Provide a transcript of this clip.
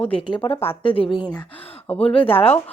ও দেখলে পরে পাততে দেবেই না, ও বলবে দাঁড়াও।